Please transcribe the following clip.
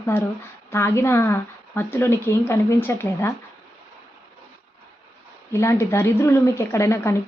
తాగిన మత్తులో నీకేం కనిపించట్లేదా? ఇలాంటి దరిద్రులు మీకు ఎక్కడైనా.